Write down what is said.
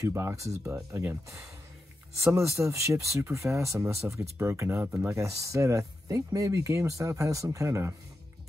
Two boxes, but again, some of the stuff ships super fast, some of the stuff gets broken up, and like I said, I think maybe GameStop has some kind of